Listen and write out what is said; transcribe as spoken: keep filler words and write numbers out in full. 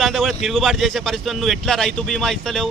అంతా కూడా తిరుగుబాటు చేసే పరిస్థితి. నువ్వు ఎట్లా రైతు బీమా ఇస్తలేవు?